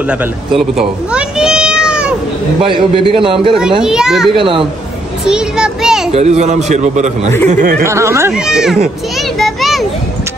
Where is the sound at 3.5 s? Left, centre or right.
Centre.